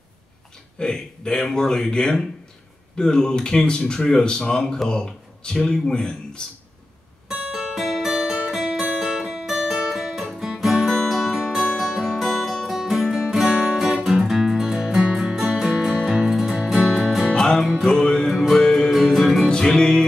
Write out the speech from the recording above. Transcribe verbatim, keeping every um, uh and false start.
Hey, Dan Worley again, doing a little Kingston Trio song called Chilly Winds. I'm going where them chilly